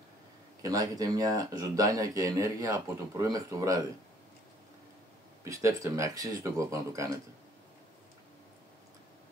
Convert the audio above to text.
Και να έχετε μια ζωντάνια και ενέργεια από το πρωί μέχρι το βράδυ. Πιστέψτε με, αξίζει τον κόπο να το κάνετε.